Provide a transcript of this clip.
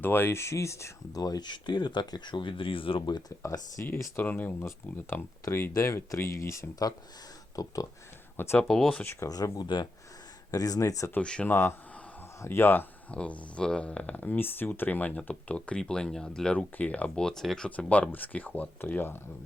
2,6, 2,4, так, якщо відріз зробити. А з цієї сторони у нас буде там 3,9, 3,8, так? Тобто оця полосочка вже буде різниця товщина. Я в місці утримання, тобто кріплення для руки, або це, якщо це барберський хват, то я